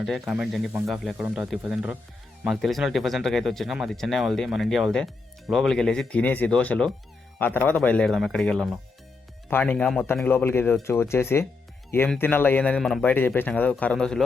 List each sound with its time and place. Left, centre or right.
0.0 s speech: centre